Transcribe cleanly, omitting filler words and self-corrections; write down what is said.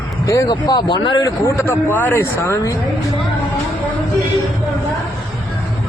ஏங்கப்பா, மன்னார்வெளி கூட்டத்தை பாரு சாமி.